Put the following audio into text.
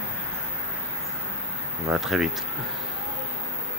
On va très vite.